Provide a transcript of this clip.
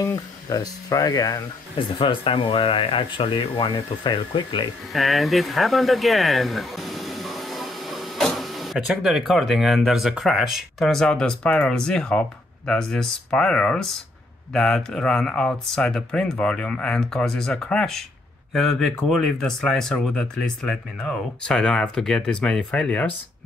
Let's try again. It's the first time where I actually wanted to fail quickly. And it happened again! I checked the recording and there's a crash. Turns out the spiral Z-hop does these spirals that run outside the print volume and causes a crash. It would be cool if the slicer would at least let me know, so I don't have to get this many failures.